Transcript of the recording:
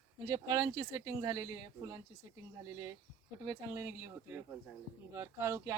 म्हणजे फळांची सेटिंग झालेली आहे, फुलांची सेटिंग झालेली आहे, फुटवे चांगले निघले होते. पण चांगले. बरं, काळोखी.